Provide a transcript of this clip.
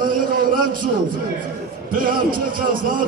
Njegov ranču. Behar čeka Zlatu.